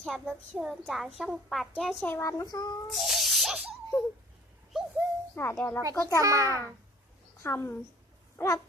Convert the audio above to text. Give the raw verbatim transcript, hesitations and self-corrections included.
แขกรับเชิญจากช่องปัดแก้วชัยวันนะคะ ค่ะเดี๋ยวเราก็จะมา ทำรับ